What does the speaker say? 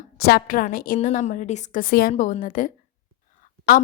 ചാപ്റ്ററാണ് ഇന്ന് നമ്മൾ ഡിസ്കസ് ചെയ്യാൻ പോകുന്നത്.